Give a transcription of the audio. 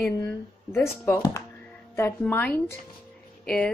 In this book that mind is.